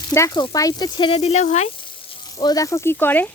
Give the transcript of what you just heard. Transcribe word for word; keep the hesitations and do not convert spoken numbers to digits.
দেখো পাইপটা ছেড়ে দিলেও হয়, ও দেখো কি করে।